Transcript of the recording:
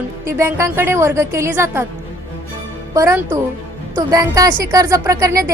ती बँकांकडे वर्ग केली जातात. परंतु बँका अशी कर्ज प्रकरणे.